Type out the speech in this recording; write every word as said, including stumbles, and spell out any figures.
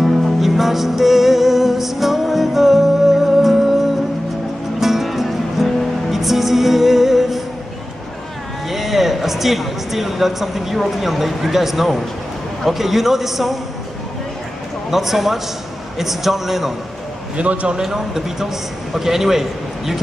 Imagine there's no heaven. It's easy if. Yeah, uh, still, still that's something European that you guys know. Okay, you know this song? Not so much. It's John Lennon. You know John Lennon, the Beatles? Okay, anyway, you can.